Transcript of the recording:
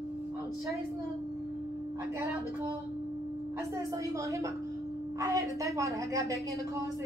I'm chasing her. I got out the car. I said, so you gonna hit my... I had to think about it. I got back in the car. I said,